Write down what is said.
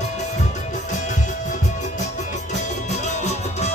(no speech)